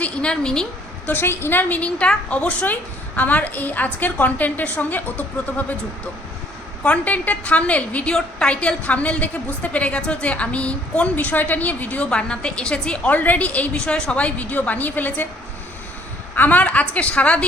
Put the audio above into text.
Inner meaning, তো সেই inner মিনিংটা অবশ্যই আমার এই আজকের কন্টেন্টের সঙ্গে ওতপ্রোতভাবে যুক্ত। কন্টেন্টের থাম্বনেল, ভিডিওর টাইটেল থাম্বনেল দেখে বুঝতে পেরে গেছো যে আমি কোন বিষয়টা নিয়ে ভিডিও বানাতে এসেছি। অলরেডি এই বিষয়ে সবাই ভিডিও বানিয়ে ফেলেছে। আমার আজকে সারাদিন।